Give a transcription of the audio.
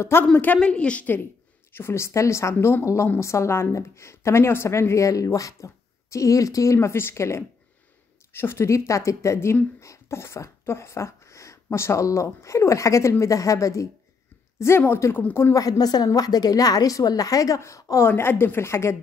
طقم كامل يشتري. شوفوا الاستانلس عندهم، اللهم صل على النبي، 78 ريال الواحدة، تقيل تقيل مفيش كلام. شفتوا دي بتاعت التقديم، تحفة تحفة ما شاء الله. حلوة الحاجات المدهبة دي، زي ما قلت لكم كل واحد مثلا واحدة جاي لها عريس ولا حاجة، نقدم في الحاجات دي.